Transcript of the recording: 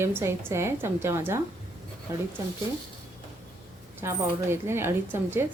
Medium साईजचा आहे चमचा माझा. 2.5 चमचे चहा पावडर घेतले आणि 2.5 चमचे.